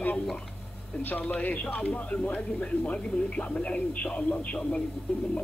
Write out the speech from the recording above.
الله. ان شاء الله إيه؟ ان شاء الله المهاجم اللي يطلع من الأهلي ان شاء الله، ان شاء الله يكون من.